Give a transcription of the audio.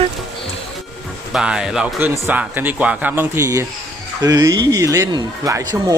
ไปเราขึ้นสระกันดีกว่าครับน้องที เฮ้ย เล่นหลายชั่วโมง